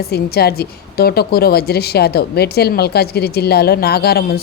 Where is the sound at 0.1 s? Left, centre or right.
Left.